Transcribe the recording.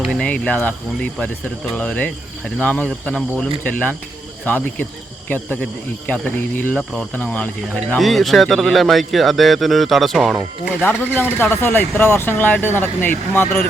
ഇല്ലാതാക്കിക്കൊണ്ട് ഈ പരിസരത്തുള്ളവരെ ഹരിനാമകീർത്തനം പോലും ചെല്ലാൻ സാധിക്കാത്ത രീതിയിലുള്ള പ്രവർത്തനങ്ങളാണ് ചെയ്യുന്നത്. ഈ ക്ഷേത്രത്തിലെ മൈക്ക് അദ്ദേഹത്തിനൊരു തടസ്സമാണോ? യഥാർത്ഥത്തിൽ അങ്ങോട്ട് തടസ്സമല്ല. ഇത്ര വർഷങ്ങളായിട്ട് നടക്കുന്ന ഇപ്പം മാത്രം ഒരു